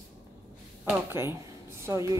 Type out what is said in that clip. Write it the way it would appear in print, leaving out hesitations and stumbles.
Okay, so you